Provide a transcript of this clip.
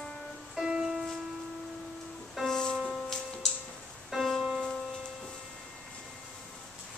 (no speech)